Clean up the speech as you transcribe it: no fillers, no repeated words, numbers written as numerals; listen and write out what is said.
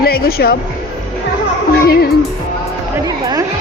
Lego shop. Ayan. Ah, di ba?